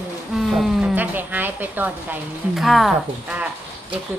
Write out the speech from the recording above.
อืม ก็จักได้หายไปตอนใดนะคะ ค่ะ ครับผม ก็ได้ขึ้น